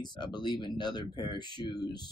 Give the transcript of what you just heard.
I believe another pair of shoes.